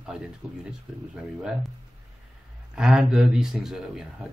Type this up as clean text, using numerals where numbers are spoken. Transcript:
identical units, but it was very rare. And these things are, you know,